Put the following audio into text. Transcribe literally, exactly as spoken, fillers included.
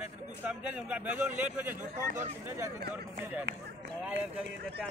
कुछ समझे हुनका भेजो, लेट हो जाए, झूठो दौड़ कुने जाए, दौड़ कुने जाए।